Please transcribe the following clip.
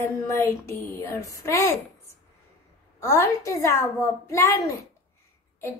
And my dear friends, Earth is our planet. It